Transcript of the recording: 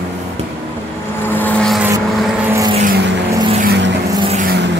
(no speech)